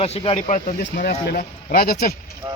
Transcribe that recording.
अशी गाडी पळताना दिसणार आहे आपल्याला. राजा, चल.